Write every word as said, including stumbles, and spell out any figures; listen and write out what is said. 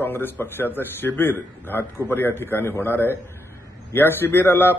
काँग्रेस पक्षाचं शिबिर घाटकोपर या ठिकाणी होणार आहे. या शिबिराला.